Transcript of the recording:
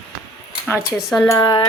આ છે સલાડ.